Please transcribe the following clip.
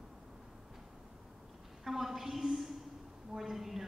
I want peace more than you know.